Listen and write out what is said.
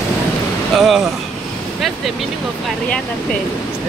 That's the meaning of Ariana Pen.